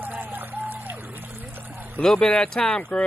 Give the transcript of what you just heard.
A little bit at a time, Crow.